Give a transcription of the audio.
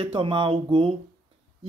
Tomar o gol.